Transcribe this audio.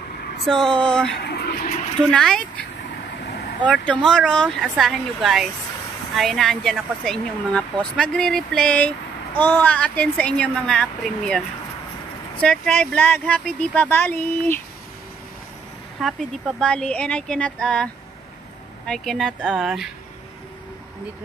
So, tonight or tomorrow, asahan nyo guys, ay naandyan ako sa inyong mga post. Magre-replay o a-attend sa inyong mga premiere. Sir Try Vlog, Happy Deepavali! Happy Deepavali. And I cannot, andito.